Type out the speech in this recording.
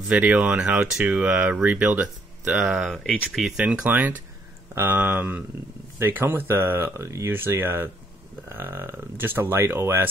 Video on how to rebuild a HP Thin Client. They come with usually just a light OS.